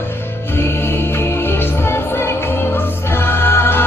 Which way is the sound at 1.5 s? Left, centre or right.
Left.